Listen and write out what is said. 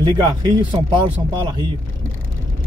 Liga Rio, São Paulo, São Paulo a Rio.